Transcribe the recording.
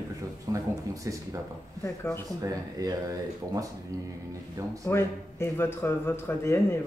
Quelque chose. On a compris, on sait ce qui ne va pas. D'accord, je comprends. Et pour moi, c'est devenu une évidence. Oui, et votre ADN et